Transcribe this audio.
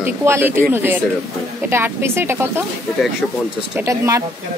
Quality অনুযায়ী। এটা 8 পিসের, এটা কত? এটা 150 টাকা। এটা।